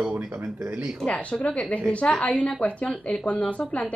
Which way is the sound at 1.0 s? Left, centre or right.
Left.